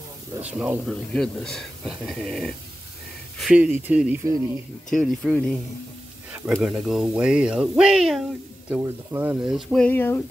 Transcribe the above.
It smells really good, this. Fruity, tutti, fruity, tutti, fruity. We're going to go way out, way out to where the fun is, way out.